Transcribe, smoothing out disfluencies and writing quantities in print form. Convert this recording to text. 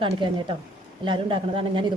കാണിക്കാൻ കേട്ടോ. എല്ലാവരും ഉണ്ടാക്കുന്നതാണ്. ഞാൻ.